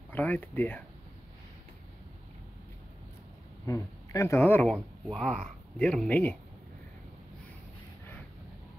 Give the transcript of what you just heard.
Right there. And another one. Wow, dear me.